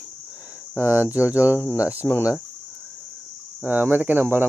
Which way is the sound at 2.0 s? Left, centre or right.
Centre.